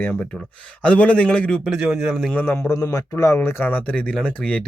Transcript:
അറിയാൻ പറ്റുള്ളൂ. അതുപോലെ നിങ്ങൾ ഗ്രൂപ്പിൽ ജോയിൻ ചെയ്താൽ നിങ്ങളുടെ നമ്പറൊന്നും മറ്റുള്ള ആളുകൾ കാണാത്ത രീതിയിലാണ് ക്രിയേറ്റ്.